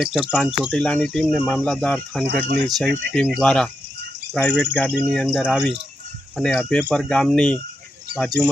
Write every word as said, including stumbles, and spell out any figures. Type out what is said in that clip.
Collector પ્રાંત ચોટીલાની team ને મામલતદાર થાનગઢની સંયુક્ત ટીમ દ્વારા પ્રાઇવેટ ગાડીની અંદર આવી અને અભેપર ગામની બાજુમાં.